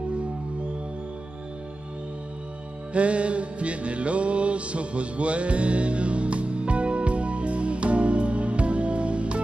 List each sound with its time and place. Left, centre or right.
2.9 s music: right